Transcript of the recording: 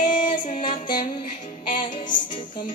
There's nothing else to compare.